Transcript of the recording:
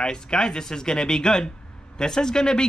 Guys, this is gonna be good. This is gonna be